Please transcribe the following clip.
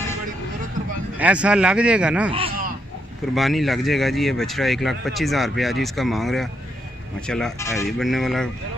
ऐसा लग जाएगा ना, कुर्बानी लग जाएगा जी। ये बछड़ा 1,25,000 रुपया जी इसका मांग रहा। माशाल्लाह हैवी बनने वाला।